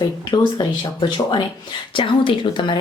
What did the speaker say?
Close કરી શકો છો અને ચાહો તેટલું તમારે.